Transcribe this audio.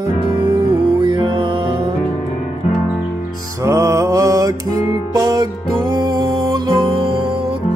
Duyan. Sa aking pagtulog.